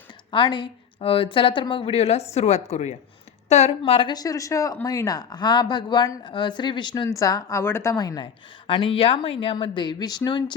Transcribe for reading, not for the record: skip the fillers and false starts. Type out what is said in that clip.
आणि चला तर मग व्हिडिओला सुरुवात करूया. तर मार्गशीर्ष महिना हा भगवान श्री विष्णूंचा आवडता महिना आहे आणि या महिन्यामध्ये विष्णूंच्या.